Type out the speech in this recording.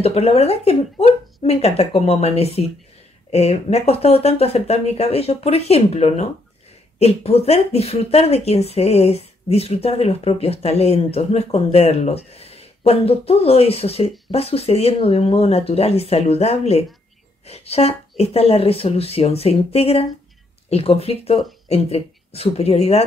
Pero la verdad es que hoy me encanta cómo amanecí. Me ha costado tanto aceptar mi cabello, por ejemplo, ¿no? El poder disfrutar de quien se es, disfrutar de los propios talentos, no esconderlos. Cuando todo eso se va sucediendo de un modo natural y saludable, ya está la resolución, se integra el conflicto entre superioridad.